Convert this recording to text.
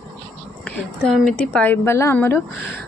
ତ ଏମିତି ପାଇପ୍ ବାଲା ଆମର।